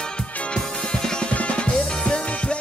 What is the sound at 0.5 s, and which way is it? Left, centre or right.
Music, centre.